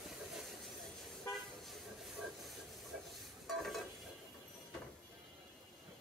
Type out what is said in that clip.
(no speech)